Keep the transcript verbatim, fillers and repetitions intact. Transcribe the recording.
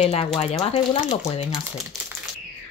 La guayaba regular lo pueden hacer.